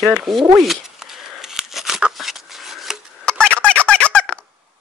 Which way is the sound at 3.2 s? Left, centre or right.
Left.